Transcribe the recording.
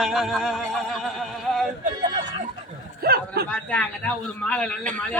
அப்புறம் பார்த்தா அங்கதான் ஒரு மாலை, நல்ல மாலை.